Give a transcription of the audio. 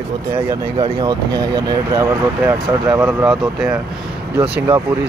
होते हैं या नई गाड़ियाँ होती हैं या नए ड्राइवर्स होते हैं, अक्सर ड्राइवर हज़रात होते हैं जो सिंगापुरी।